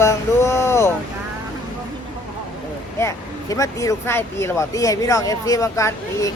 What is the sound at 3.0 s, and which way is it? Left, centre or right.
Speech, centre.